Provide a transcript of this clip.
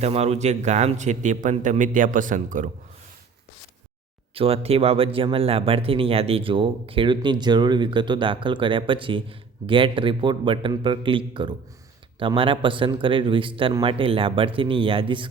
તમારું જે ગામ છે તે પણ તમે ત્યાં પસંદ કરો. ચોથી બાબત, જેમાં લાભાર્થીની યાદી જુઓ. ખેડૂતની જરૂરી વિગતો દાખલ કર્યા પછી gate report button પર ક્લિક કરો. તમારા પસંદ કરેલ વિસ્તાર માટે લાભાર્થીની યાદી.